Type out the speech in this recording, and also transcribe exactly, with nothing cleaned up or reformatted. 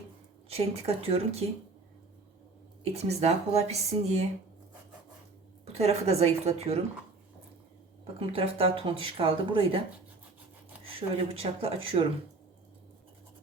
Çentik atıyorum ki etimiz daha kolay pişsin diye. Bu tarafı da zayıflatıyorum. Bakın bu taraf daha tontiş kaldı. Burayı da şöyle bıçakla açıyorum.